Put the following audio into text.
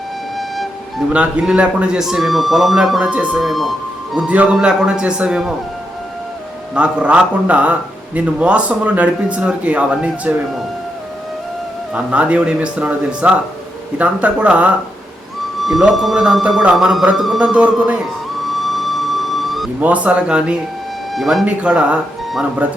నువ్వు నాకు ఇల్లు లేకుండా చేసేవేమో, పొలం లేకుండా చేసేవేమో, ఉద్యోగం లేకుండా చేసేవేమో, నాకు రాకుండా నిన్ను మోసములు నడిపించిన వారికి అవన్నీ ఇచ్చేవేమో. కానీ నా దేవుడు ఏమిస్తున్నాడో తెలుసా? ఇదంతా కూడా ఈ లోకంలో ఇదంతా కూడా మనం బ్రతుకున్నంత వరకునే. ఈ మోసాలు కానీ ఇవన్నీ కూడా మనం బ్రతుకు.